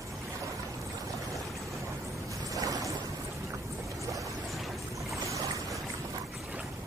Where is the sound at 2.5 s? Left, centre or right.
Right.